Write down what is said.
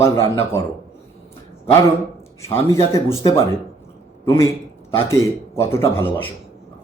রান্না করো, কারণ স্বামী যাতে বুঝতে পারে তুমি তাকে কতটা ভালোবাসো।